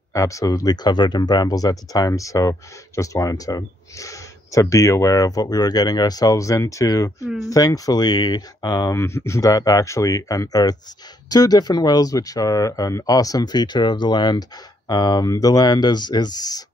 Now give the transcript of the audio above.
absolutely covered in brambles at the time. So just wanted to be aware of what we were getting ourselves into. Thankfully, that actually unearthed two different wells, which are an awesome feature of the land. The land is